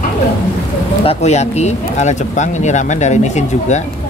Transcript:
Takoyaki ala Jepang, ini ramen dari Nissin juga.